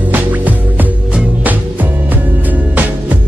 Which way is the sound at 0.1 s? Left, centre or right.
Right.